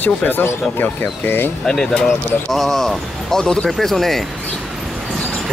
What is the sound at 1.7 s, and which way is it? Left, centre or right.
Speech, centre.